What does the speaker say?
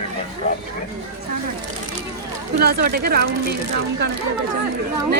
तुला असं वाटतं का राऊंड राऊंड कानातलं त्याच्यामुळे?